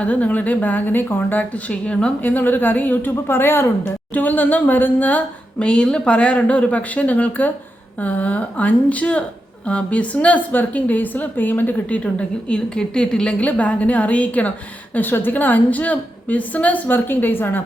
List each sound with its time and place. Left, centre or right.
0.0 s a woman's voice: centre